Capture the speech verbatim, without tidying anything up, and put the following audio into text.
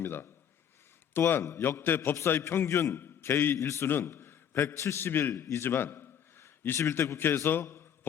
또한 역대 법사위 평균 개의 일수는 백칠십 일이지만 이십일 대 국회에서